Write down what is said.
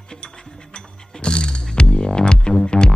(no speech)